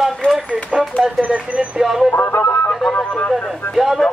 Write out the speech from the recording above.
Diyor ki Kürt meselesini diyalogla müzakereyle çözelim. Diyalog.